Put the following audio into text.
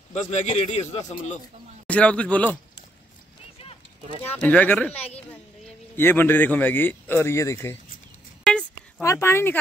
बस Maggi ready है सुधा, समझ लो। रावत कुछ बोलो, एंजॉय कर रहे हो? मैगी बन रही है। ये बन रही है देखो मैगी, और ये देखे। और पानी निकाल।